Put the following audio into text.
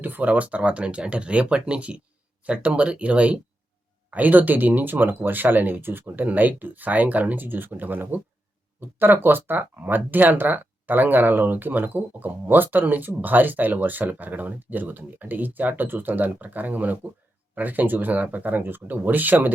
24 hours తర్వాత నుంచి, అంటే రేపటి నుంచి సెప్టెంబర్ 25వ తేదీ నుంచి మనకు వర్షాలు అనేవి చూసుకుంటే నైట్ సాయంకాలం నుంచి చూసుకుంటే మనకు ఉత్తర కోస్తా, మధ్యాంధ్ర, తెలంగాణలోకి మనకు ఒక మోస్తరు నుంచి భారీ స్థాయిలో వర్షాలు పెరగడం అనేది జరుగుతుంది. అంటే ఈ చార్ట్లో చూస్తున్న దాని ప్రకారంగా మనకు ప్రెడిక్షన్ చూపిస్తున్న దాని ప్రకారం చూసుకుంటే ఒడిషా మీద.